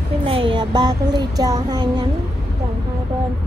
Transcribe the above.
Cái này ba cái ly cho hai nhánh trồng hai bên.